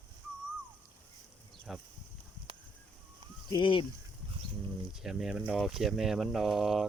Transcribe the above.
ครับ ทีม เคลียร์แม่มันออก เคลียร์แม่มันออก